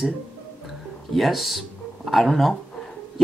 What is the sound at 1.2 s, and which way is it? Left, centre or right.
Speech, centre.